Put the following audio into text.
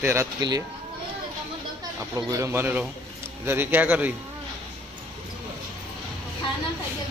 रात के लिए। आप लोग वीडियो में बने रहो। इधर ये क्या कर रही है? खाना।